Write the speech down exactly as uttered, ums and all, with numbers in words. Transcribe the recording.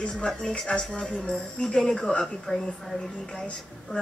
Is what makes us love you more. We gonna go up with Burning Fire with you guys.